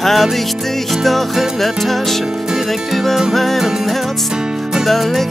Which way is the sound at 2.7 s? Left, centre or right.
Centre.